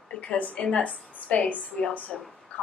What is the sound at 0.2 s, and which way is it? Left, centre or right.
A woman's voice, left.